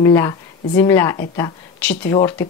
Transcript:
Земля. Земля – это четвертый.